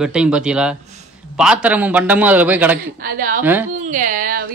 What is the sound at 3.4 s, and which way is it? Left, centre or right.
Speech, centre.